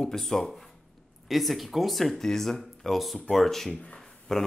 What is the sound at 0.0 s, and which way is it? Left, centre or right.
Speech, centre.